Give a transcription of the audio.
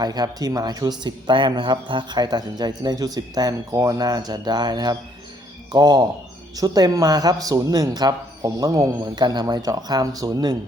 ครับที่มาชุด 10 แต้มนะครับ ถ้าใครตัดสินใจจะเล่นชุด 10 แต้มก็น่าจะได้นะครับ ก็ชุดเต็มมาครับ 01 ครับ ผมก็งงเหมือนกันทำไมเจาะข้าม 01